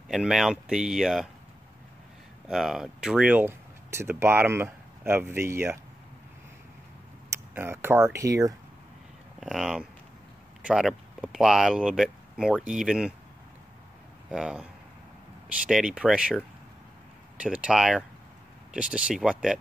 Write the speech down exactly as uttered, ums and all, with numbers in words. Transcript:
And mount the uh, uh, drill to the bottom of the uh, uh, cart here. Um, try to apply a little bit more even, uh, steady pressure to the tire just to see what that